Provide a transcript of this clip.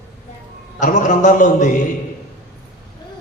ధర్మ గ్రంథాల్లో ఉంది.